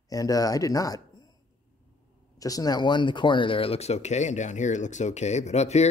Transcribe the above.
And I did not. Just in that one corner there, it looks okay, and down here it looks okay, but up here,